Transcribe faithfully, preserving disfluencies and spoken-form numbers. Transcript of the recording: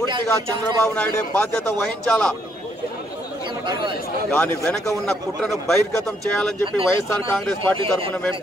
పూర్తిగా చంద్రబాబు నాయుడే బాధ్యత వహించాలా, దాని వెనక ఉన్న కుట్రను బహిర్గతం చేయాలని చెప్పి వైఎస్ఆర్ కాంగ్రెస్ పార్టీ తరఫున మేము.